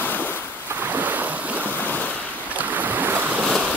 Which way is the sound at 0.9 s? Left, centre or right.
Right.